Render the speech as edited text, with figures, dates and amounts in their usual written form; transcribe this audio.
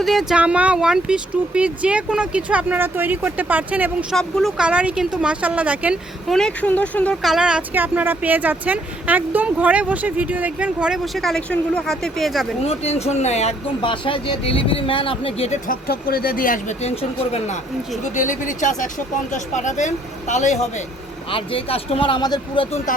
দিয়ে জামা, one piece, two piece, যে কোনো কিছু আপনারা তৈরি করতে পারছেন এবং সবগুলো কালারই কিন্তু মাশাআল্লাহ দেখেন অনেক সুন্দর সুন্দর কালার আজকে আপনারা পেয়ে যাচ্ছেন। একদম ঘরে বসে ভিডিও দেখবেন, ঘরে বসে কালেকশনগুলো হাতে পেয়ে যাবেন। কোনো টেনশন নাই, একদম বাসায় যে ডেলিভারি ম্যান আপনি গেটে ঠক ঠক করে দিয়ে দিয়ে আসবে, টেনশন করবেন না। শুধু ডেলিভারি চার্জ 150 পাঠাবেন, তাহলেই হবে। আর যে কাস্টমার আমাদের পুরাতন।